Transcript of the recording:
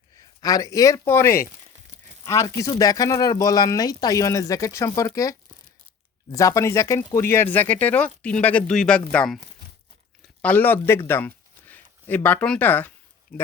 আর এরপরে আর কিছু দেখানোর আর বলার নেই তাইওয়ানের জ্যাকেট সম্পর্কে। জাপানি জ্যাকেট, কোরিয়ার জ্যাকেটেরও 3 ভাগের 2 ভাগ দাম, পারলে অর্ধেক দাম। এই বাটনটা।